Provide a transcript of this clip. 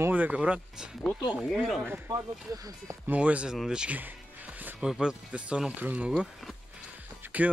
Овдека, брат. Готово, умираме. Многу е зезно, дечки. Овој пат е стварно премногу. Ќе